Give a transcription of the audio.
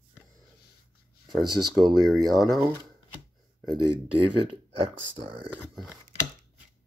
Francisco Liriano, and a David Eckstein.